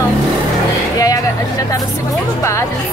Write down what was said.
E aí a gente já tá no segundo bar, a gente